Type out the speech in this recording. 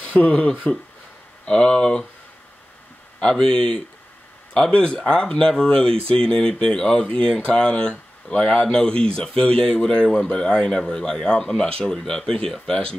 I mean, I've never really seen anything of Ian Connor. Like, I know he's affiliated with everyone, but I ain't never, like, I'm not sure what he does. I think he a fashion